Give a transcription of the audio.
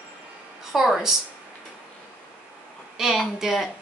Horse and